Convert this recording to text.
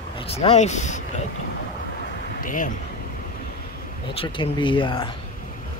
It's nice, but damn, nature can be.